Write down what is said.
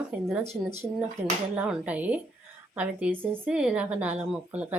ఇందులో చిన్న చిన్న గింజల్లా ఉంటాయి, అవి తీసేసి ఇలాగ 4 ముక్కలుగా.